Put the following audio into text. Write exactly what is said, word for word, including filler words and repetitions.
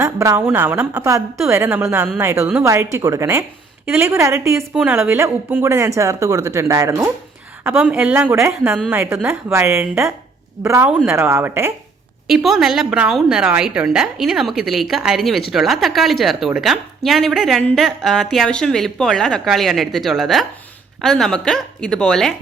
Brown ആവണം. അപ്പോൾ അതുവരെ നമ്മൾ നന്നായിട്ടൊന്ന് വഴറ്റി കൊടുക്കണേ. ഇതിലേക്ക് ഒരു അര ടീസ്പൂൺ അളവിൽ ഉപ്പും കൂടെ ഞാൻ ചേർത്ത് കൊടുത്തിട്ടുണ്ടായിരുന്നു. അപ്പം എല്ലാം കൂടെ നന്നായിട്ടൊന്ന് വഴണ്ട് ബ്രൗൺ നിറമാവട്ടെ. ഇപ്പോൾ നല്ല ബ്രൗൺ നിറമായിട്ടുണ്ട്. ഇനി നമുക്കിതിലേക്ക് അരിഞ്ഞു വെച്ചിട്ടുള്ള തക്കാളി ചേർത്ത് കൊടുക്കാം. ഞാനിവിടെ രണ്ട് അത്യാവശ്യം വലിപ്പമുള്ള തക്കാളിയാണ് എടുത്തിട്ടുള്ളത്. അത് നമുക്ക് ഇതുപോലെ